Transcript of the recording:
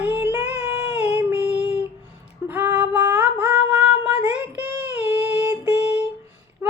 पाहिले मी, भावा भावामध्ये किती.